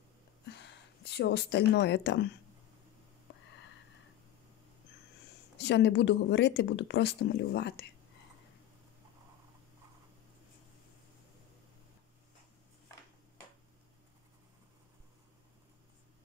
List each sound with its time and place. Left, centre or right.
0.5 s speech: left
5.6 s speech: left